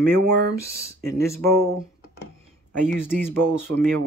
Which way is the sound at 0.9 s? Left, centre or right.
Right.